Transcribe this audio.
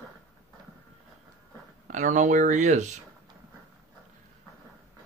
I don't know where he is.